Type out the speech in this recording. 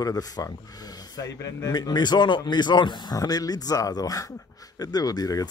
Del fango. Stai prendendo Mi sono anellizzato e devo dire che